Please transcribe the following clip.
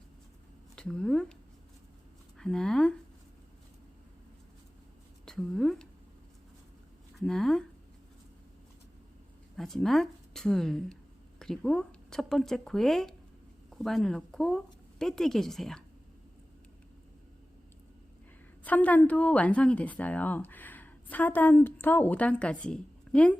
둘, 하나, 둘, 하나, 마지막 둘. 그리고 첫 번째 코에 코바늘 넣고 빼뜨기 해주세요. 3단도 완성이 됐어요. 4단부터 5단까지는